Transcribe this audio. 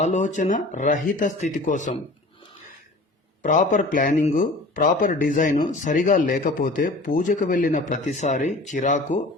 ఆలోచన రహిత స్థితి కోసం. Proper planning, proper design సరిగా లేకపోతే పూజకు వెళ్ళిన ప్రతిసారి చిరాకు.